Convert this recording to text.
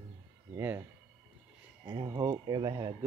Yeah. And I hope everybody have a good.